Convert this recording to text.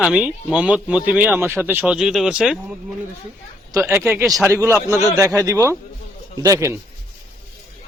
আমি মোহাম্মদ মতিমিয়া, আমার সাথে সহযোগিতা করছে। তো একে একে শাড়িগুলো আপনাদের দেখাই দিব, দেখেন।